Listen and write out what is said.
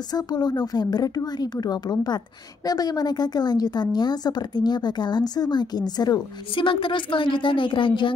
10 November 2024. Nah, bagaimanakah kelanjutannya? Sepertinya bakalan semakin seru. Simak terus kelanjutan Naik Ranjang.